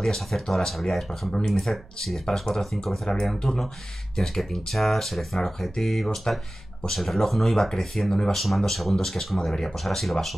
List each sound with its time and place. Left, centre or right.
0.0 s speech: centre